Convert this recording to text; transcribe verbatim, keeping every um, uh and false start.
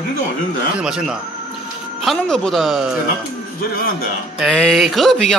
진짜 맛있는데? 진짜 맛있나? 파는 거보다. 낙국수 소리 하는데. 에이, 그거 비교.